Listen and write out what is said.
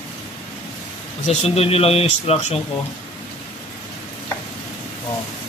Basta sundin nyo lang yung instruction ko. Oh.